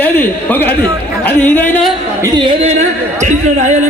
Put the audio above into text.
అది ఇదైనా ఇది ఏదైనా చరిత్ర రాయాలని.